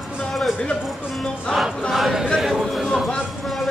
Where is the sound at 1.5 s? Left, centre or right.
Centre.